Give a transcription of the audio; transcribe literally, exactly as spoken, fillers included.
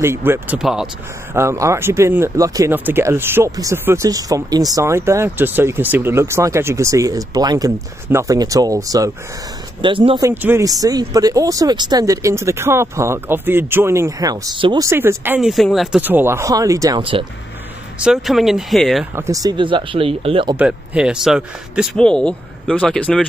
Ripped apart. Um, I've actually been lucky enough to get a short piece of footage from inside there, just so you can see what it looks like. As you can see, it is blank and nothing at all, so there's nothing to really see, but it also extended into the car park of the adjoining house. So we'll see if there's anything left at all. I highly doubt it. So coming in here, I can see there's actually a little bit here. So this wall looks like it's an original